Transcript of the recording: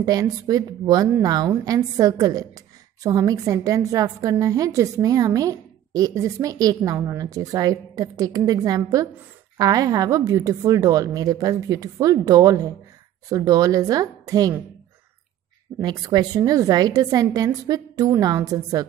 Sentence with one noun and circle it. So हमें एक sentence draft करना है जिसमें एक noun होना चाहिए. So I have taken the example, I have a beautiful doll. मेरे पास beautiful doll है. So doll is a thing. Next question is, write a sentence with two nouns and circle.